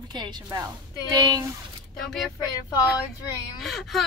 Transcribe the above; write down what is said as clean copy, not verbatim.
Notification bell. Ding. Ding. Don't be afraid to follow a dream.